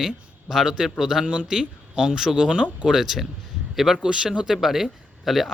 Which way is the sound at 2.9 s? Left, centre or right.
Centre.